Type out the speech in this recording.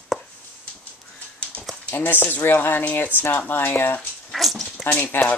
And this is real honey. It's not my honey powder.